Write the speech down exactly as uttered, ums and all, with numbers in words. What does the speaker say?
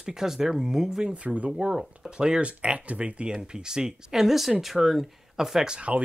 Because they're moving through the world. Players activate the N P Cs. And this in turn affects how the